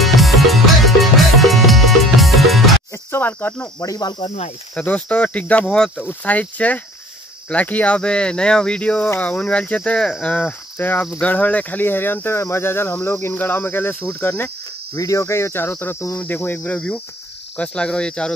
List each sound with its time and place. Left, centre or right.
0.0 s music: centre
3.1 s speech: left
4.7 s speech: centre
10.8 s speech: left
11.8 s cricket: left
15.0 s cricket: left
16.2 s speech: left